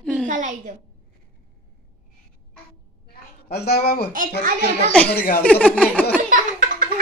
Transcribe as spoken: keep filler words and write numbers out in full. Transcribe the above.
टिका लगाइदेऊ। अहिले त बाबु पछाडि घाँस कता पुगेको?